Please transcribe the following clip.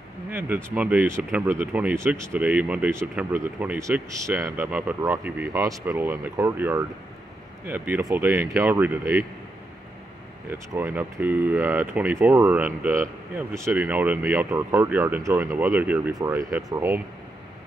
And it's Monday, September the 26th today, Monday, September the 26th, and I'm up at Rockyview Hospital in the courtyard. Yeah, beautiful day in Calgary today. It's going up to 24, and yeah, I'm just sitting out in the outdoor courtyard enjoying the weather here before I head for home.